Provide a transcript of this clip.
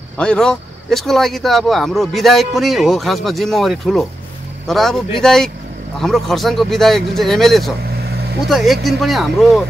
है। र यसको लागि त अब हाम्रो विधायक पनि हो खासमा जिम्मेवारी ठुलो, तर अब विधायक हाम्रो खरसाङको विधायक जुन चाहिँ एमएलए छ ऊ त एक दिन पनि हाम्रो।